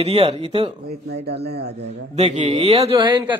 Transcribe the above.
Career ये तो वो इतना ही डालने आ जाएगा। देखिए ये जो है इनका।